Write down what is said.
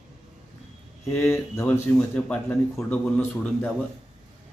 हे धवलसिंह मोहिते पाटलांनी खोटं बोलणं सोडून द्यावं.